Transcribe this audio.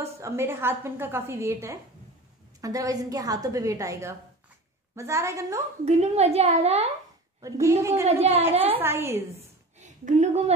बस अब मेरे हाथ में इनका काफी वेट है, अदरवाइज इनके हाथों पे वेट आएगा। मजा आ रहा है गन्नू? गुन्नू मजा आ रहा है। और गुन्नू को मजा आ रहा है। एक्सरसाइज। गुन्नू को।